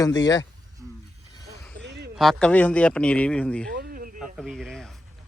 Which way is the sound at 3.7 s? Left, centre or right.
Right.